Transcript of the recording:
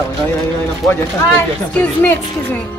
Inakuwaje? Excuse me, excuse me.